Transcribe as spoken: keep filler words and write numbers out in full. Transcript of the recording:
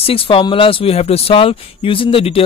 Six formulas we have to solve using the details.